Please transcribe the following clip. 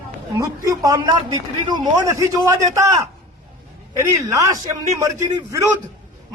મૃત્યુ પામનાર દીકરીનું મોં નથી જોવા દેતા. એની લાશ એમની મરજીની વિરુદ્ધ.